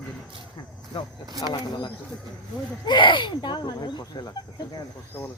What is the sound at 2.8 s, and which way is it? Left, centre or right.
Speech, left.